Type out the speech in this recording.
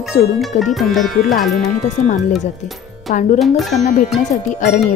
सोडून कधी पंढरपूरला आले नाहीत असे मानले जाते. पांडुरंगच त्यांना भेटण्यासाठी अरण्य.